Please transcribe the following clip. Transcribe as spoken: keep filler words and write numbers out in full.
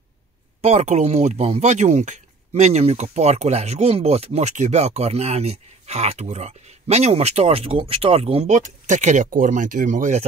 Parkoló módban vagyunk, megnyomjuk a parkolás gombot, most ő be akarna állni hátulra. Megnyomom a start, start gombot, tekeri a kormányt ő maga, illetve.